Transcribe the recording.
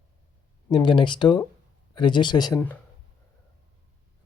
ನಿಮಗೆ next registration.